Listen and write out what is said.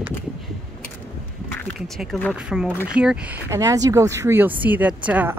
You can take a look from over here, and as you go through, you'll see that